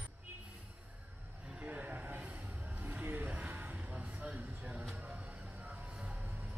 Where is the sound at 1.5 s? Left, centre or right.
Right.